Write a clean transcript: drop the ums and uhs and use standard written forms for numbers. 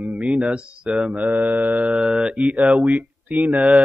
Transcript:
مِّنَ السَّمَاءِ أَوِ ائْتِنَا.